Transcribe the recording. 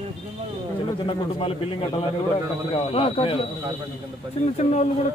చిన్న చిన్న కుటుంబాలు బిల్డింగ్ కట్టాలని కూడా ఖర్చు కావాలి. చిన్న చిన్న వాళ్ళు కూడా.